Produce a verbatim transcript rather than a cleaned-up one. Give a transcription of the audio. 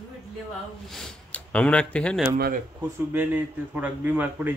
હમણાંથી છે ને અમારે ખુશુબેન થોડાક બીમાર પડી.